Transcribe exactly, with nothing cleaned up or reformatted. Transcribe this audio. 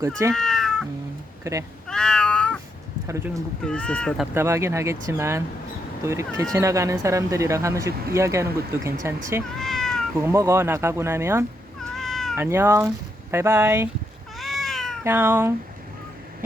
거지? 음, 그래. 하루 종일 묶여 있어서 답답하긴 하겠지만 또 이렇게 지나가는 사람들이랑 한 번씩 이야기하는 것도 괜찮지? 그거 먹어. 나가고 나면. 안녕. 바이바이. 뿅.